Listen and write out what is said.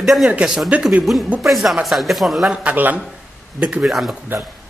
Dernière question: dëkk bi, bu président Macky Sall defoon lan ak lan, dëkk bi ànd ko dal?